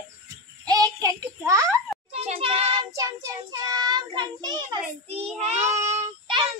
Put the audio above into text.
एक एक छम छम छम छम छम घंटी बजती है।